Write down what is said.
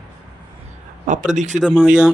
അപ്രതീക്ഷിതമായ.